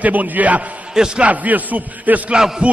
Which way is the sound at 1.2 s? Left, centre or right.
Right.